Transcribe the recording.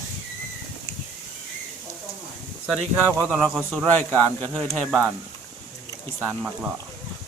สวัสดีครับ ขอต้อนรับเข้าสู่รายการกระเทยไทบ้าน อีสานมักเลาะ